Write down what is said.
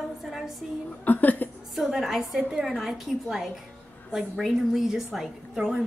That I've seen. So then I sit there and I keep like randomly just like throwing.